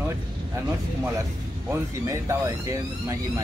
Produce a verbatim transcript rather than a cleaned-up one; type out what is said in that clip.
Anoche, anoche como a las once y media estaba diciendo, y.